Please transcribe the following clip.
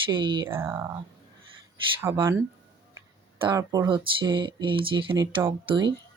সেই সাবান। তারপর হচ্ছে এই যে এখানে টক দই।